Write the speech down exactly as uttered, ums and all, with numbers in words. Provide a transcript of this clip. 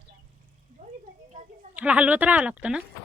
ह्याला हलवत राहावं लागतं ना?